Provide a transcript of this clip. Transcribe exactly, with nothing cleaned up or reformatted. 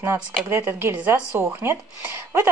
Когда этот гель засохнет, вы